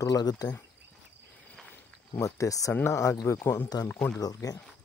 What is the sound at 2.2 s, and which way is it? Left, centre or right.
Speech, left.